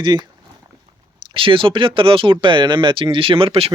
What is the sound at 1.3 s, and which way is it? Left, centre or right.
Speech, right.